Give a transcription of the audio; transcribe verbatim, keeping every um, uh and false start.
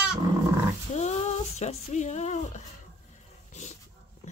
Oh, stress me out.